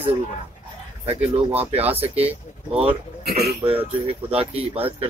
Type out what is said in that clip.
ज़रूर बनाना ताकि लोग वहाँ पे आ सकें और जो है खुदा की इबादत कर।